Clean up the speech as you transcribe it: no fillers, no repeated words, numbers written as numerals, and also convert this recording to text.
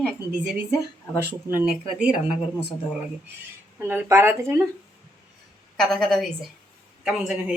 এখন ভিজে ভিজে আবার শুকনো নেকড়া দিয়ে রান্নাঘর মোছা দেওয়া লাগে, নাহলে পাড়া দিলে না কাদা কাদা হয়ে যায়, কেমন যেন হয়ে।